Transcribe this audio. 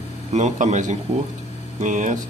Não está mais em curto, nem essa.